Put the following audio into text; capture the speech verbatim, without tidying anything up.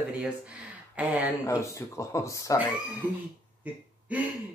Videos, and I was too close, sorry.